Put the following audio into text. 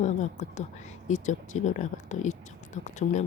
와갖고 또 이쪽 찍으라고 또 이쪽 또 중랑.